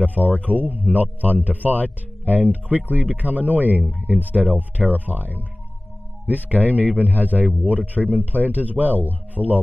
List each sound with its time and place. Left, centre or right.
0.0 s speech: right